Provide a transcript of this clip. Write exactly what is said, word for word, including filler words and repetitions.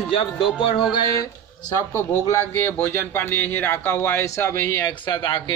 जब दोपहर हो गए, सबको भूख लग गई, भोजन पानी यहीं रखा हुआ है, सब यहीं एक साथ आके।